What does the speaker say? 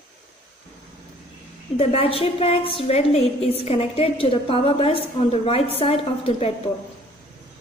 The battery pack's red lead is connected to the power bus on the right side of the breadboard.